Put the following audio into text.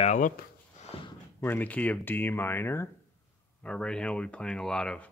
Gallop. We're in the key of D minor. Our right hand will be playing a lot of